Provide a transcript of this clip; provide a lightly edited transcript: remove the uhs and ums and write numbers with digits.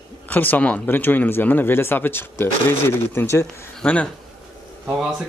40 somon birinchi o'yinimizga. Mana velosiped chiqibdi. 157-chi. Mana tog'asi.